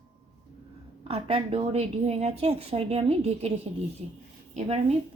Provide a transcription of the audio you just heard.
আটার do ready হয়ে গেছে, এক সাইডে আমি ঢেকে রেখে দিয়েছি। এবার আমি